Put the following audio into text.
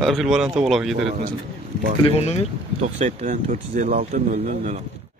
Har xil variantda bo'ladi, yetar etmasa. Telefon nomer? 97dan 456 00 06.